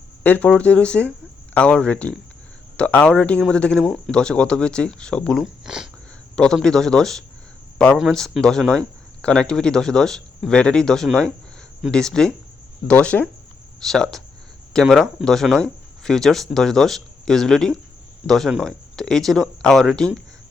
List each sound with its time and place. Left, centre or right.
0.2 s speech: centre